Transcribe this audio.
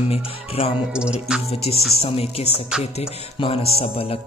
में राम और ईव जिस समय के सखे थे, मानस सब अलग।